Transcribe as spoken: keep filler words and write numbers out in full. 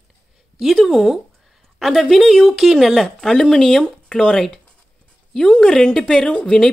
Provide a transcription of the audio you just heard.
இதுவும் அந்த வினையூக்கி நல்ல அலுமினியம் குளோரைடு, இவங்க ரெண்டு பேரும் வினை.